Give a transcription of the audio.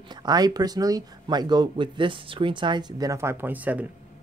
I personally might go with this screen size than a 5.7.